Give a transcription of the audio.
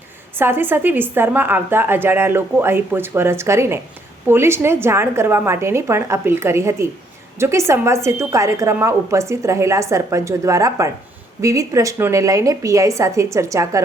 સાથે સાથે વિસ્તારમાં આવતા અજાણ્યા લોકો અહીં પૂછપરછ કરીને પોલીસને જાણ કરવા માટેની પણ અપીલ કરી હતી. જોકે સંવાદ સેતુ કાર્યક્રમમાં ઉપસ્થિત રહેલા સરપંચો દ્વારા પણ વિવિધ પ્રશ્નોને લઈને પીઆઈ સાથે ચર્ચા કરવા.